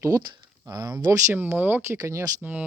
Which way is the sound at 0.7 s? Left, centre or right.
Right.